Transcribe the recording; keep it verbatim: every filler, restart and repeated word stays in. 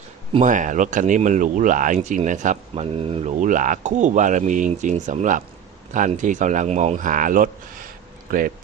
แม่รถคันนี้มันหรูหราจริงๆนะครับ มันหรูหราคู่บารมีจริงๆสำหรับท่านที่กำลังมองหารถ เกรด